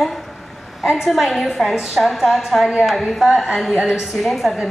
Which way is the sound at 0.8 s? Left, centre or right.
Centre.